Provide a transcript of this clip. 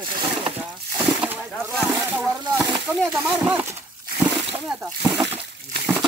कमी आता, मार मार, कमी आता.